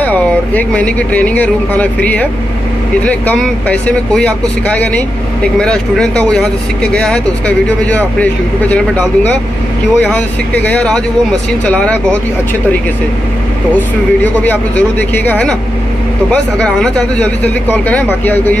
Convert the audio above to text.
और 1 महीने की ट्रेनिंग है, रूम खाना फ्री है। इतने कम पैसे में कोई आपको सिखाएगा नहीं। एक मेरा स्टूडेंट था, वो यहाँ से सीख के गया है, तो उसका वीडियो मैं जो अपने यूट्यूब चैनल पर डाल दूंगा कि वो यहाँ से सीख के गया और आज वो मशीन चला रहा है बहुत ही अच्छे तरीके से। तो उस वीडियो को भी आप लोग ज़रूर देखिएगा, है ना। तो बस अगर आना चाहते हो जल्दी जल्दी कॉल करें। बाकी अगर ये